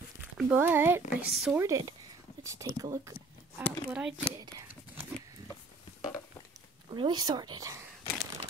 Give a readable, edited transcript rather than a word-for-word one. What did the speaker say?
But I sorted. Let's take a look at what I did. Really sorted.